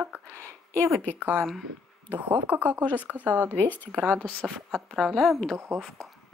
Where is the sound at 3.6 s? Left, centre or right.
Left.